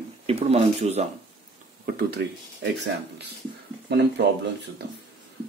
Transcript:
ఇప్పుడు మనం చూద్దాం ఒక 2-3 ఎగ్జాంపుల్స్. మనం ప్రాబ్లం చూద్దాం.